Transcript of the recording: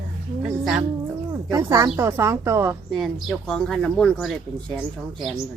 ทั้งสามตัว ทั้งสามตัวสองตัว แม่นเจ้าของขันน้ำมนต์เขาได้เป็นแสนสองแสน